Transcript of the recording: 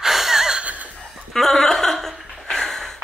Mamá.